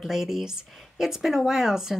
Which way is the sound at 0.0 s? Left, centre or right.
Centre.